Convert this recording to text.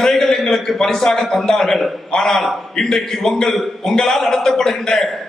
சிறைகள் எங்களுக்கு பரிசாக தந்தார்கள். ஆனால் இன்றைக்கு உங்களால் நடத்தப்படுகின்ற